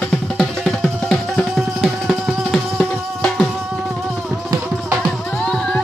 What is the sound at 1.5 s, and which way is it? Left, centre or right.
Music, centre.